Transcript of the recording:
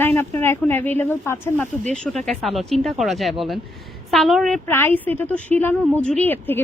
আপনারা এখন অ্যাভেলেবল পাচ্ছেন মাত্র 150 টাকায় সালোয়ার। চিন্তা করা যায় বলেন, সালোয়ারের প্রাইস এটা তো শিলানোর মজুরি এর থেকে।